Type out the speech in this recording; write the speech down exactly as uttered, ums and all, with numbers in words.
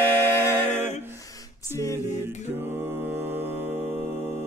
Did it go?